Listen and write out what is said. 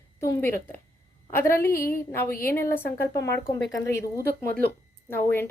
ತುಂಬಿರುತ್ತೆ. ಅದರಲ್ಲಿ ನಾವು ಏನೆಲ್ಲ ಸಂಕಲ್ಪ ಮಾಡ್ಕೊಬೇಕಂದ್ರೆ, ಇದು ಊದಕ್ಕೆ ಮೊದಲು ನಾವು.